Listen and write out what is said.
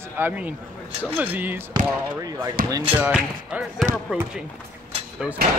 I mean, some of these are already like Linda, and they're approaching those kind.